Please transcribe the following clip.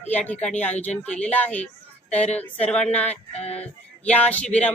या ठिकाणी आयोजन केलेलं आहे. तर सर्वांना या शिबिरा.